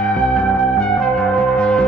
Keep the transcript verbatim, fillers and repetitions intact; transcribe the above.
(no speech)